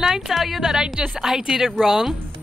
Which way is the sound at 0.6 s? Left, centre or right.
Centre.